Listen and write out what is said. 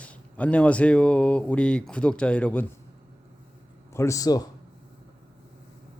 안녕하세요, 우리 구독자 여러분. 벌써